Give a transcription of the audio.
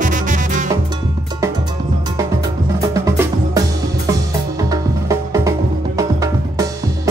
(no speech)